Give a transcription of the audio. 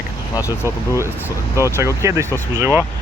Znaczy co to było, do czego kiedyś to służyło.